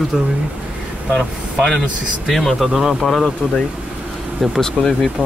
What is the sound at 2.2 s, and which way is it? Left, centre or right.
Mantra, centre.